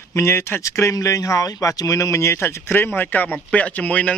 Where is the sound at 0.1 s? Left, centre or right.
Left.